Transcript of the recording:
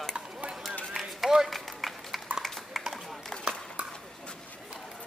Point.